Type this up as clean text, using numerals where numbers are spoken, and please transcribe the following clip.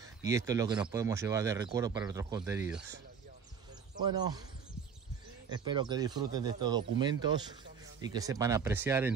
Y esto es lo que nos podemos llevar de recuerdo para nuestros contenidos. Bueno, espero que disfruten de estos documentos y que sepan apreciar.